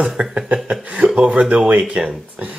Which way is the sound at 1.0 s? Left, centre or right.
Right.